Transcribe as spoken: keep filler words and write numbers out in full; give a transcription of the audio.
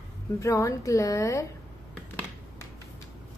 Brown colour.